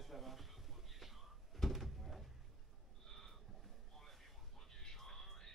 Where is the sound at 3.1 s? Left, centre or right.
Centre.